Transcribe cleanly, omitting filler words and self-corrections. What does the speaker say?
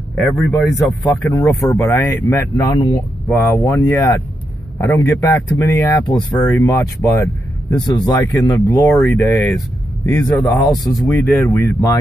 Everybody's a fucking roofer, but I ain't met none one yet. I don't get back to Minneapolis very much, but this is like in the glory days. These are the houses we did. My